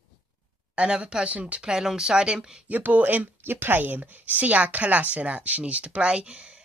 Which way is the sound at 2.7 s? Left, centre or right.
Right.